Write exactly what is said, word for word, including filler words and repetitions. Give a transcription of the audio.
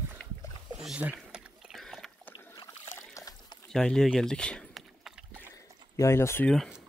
O yüzden yaylaya geldik. Yayla suyu.